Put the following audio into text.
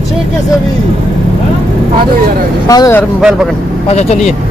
ठीक है सभी। आ जाओ यार, आ जाओ यार, मोबाइल पकड़। अच्छा चलिए।